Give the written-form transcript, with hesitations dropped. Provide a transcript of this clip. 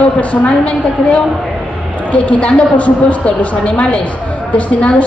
Personalmente creo que, quitando por supuesto los animales destinados